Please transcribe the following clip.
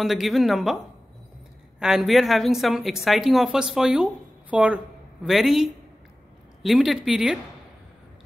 On the given number, and we are having some exciting offers for you for very limited period.